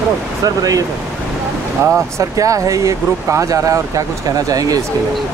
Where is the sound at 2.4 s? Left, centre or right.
Right.